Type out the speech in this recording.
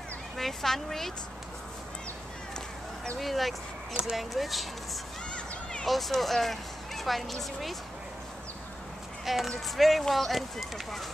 Very fun read. I really like his language. It's also quite an easy read, and it's very well edited so far.